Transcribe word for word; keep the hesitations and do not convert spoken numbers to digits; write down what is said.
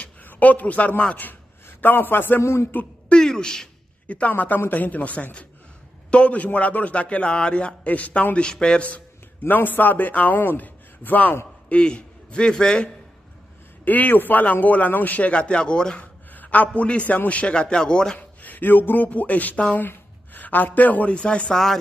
Outros armados. Estão a fazer muito tiros e estão a matar muita gente inocente. Todos os moradores daquela área estão dispersos, não sabem aonde vão e viver. E o Fala Angola não chega até agora, a polícia não chega até agora, e o grupo estão a aterrorizar essa área.